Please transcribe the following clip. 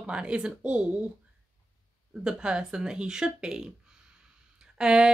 Man isn't all the person that he should be.